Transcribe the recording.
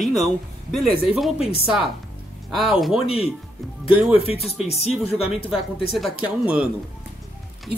Não. Beleza, aí vamos pensar. Ah, o Rony ganhou o efeito suspensivo, o julgamento vai acontecer daqui a um ano. E